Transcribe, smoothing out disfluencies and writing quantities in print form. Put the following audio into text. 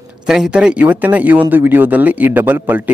ಸ್ನೇಹಿತರೆ, ಇವತ್ತಿನ ಈ ಒಂದು ವಿಡಿಯೋದಲ್ಲಿ ಈ ಡಬಲ್ ಪಲ್ಟಿ.